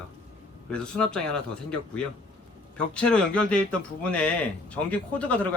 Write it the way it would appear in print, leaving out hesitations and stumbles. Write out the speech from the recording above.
그래서 수납장이 하나 더 생겼고요. 벽체로 연결되어 있던 부분에 전기 코드가 들어가.